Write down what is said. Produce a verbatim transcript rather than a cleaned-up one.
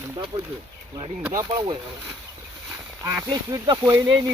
ઊંધા પડજો. ગાડી ઊંધા પડે હોય હવે. આટલી સ્પીડ તો કોઈને નહીં.